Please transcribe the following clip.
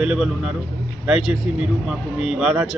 Available ఉన్నారు. దయచేసి మీరు మాకు మీ బాధ.